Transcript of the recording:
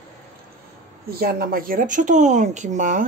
Για να μαγειρέψω τον κιμά.